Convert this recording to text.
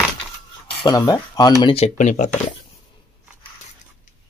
இப்போ நம்ம ஆன் பண்ணி செக் பண்ணி பார்த்துடலாம்.